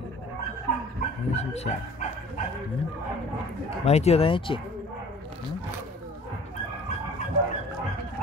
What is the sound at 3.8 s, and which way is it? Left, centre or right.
Speech, left.